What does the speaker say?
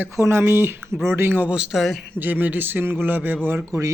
এখন আমি ব্রোডিং অবস্থায় যে মেডিসিনগুলো ব্যবহার করি।